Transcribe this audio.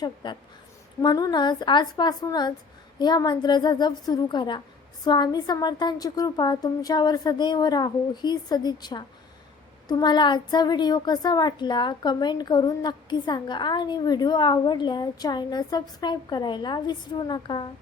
शकतात. म्हणूनच आजपासूनच या मंत्राचा जप सुरू करा. स्वामी समर्थांची कृपा तुमच्यावर सदैव राहो ही सदिच्छा. तुम्हाला आजचा व्हिडिओ कसा वाटला कमेंट करून नक्की सांगा आणि व्हिडिओ आवडल्यास चॅनल सबस्क्राईब करायला विसरू नका.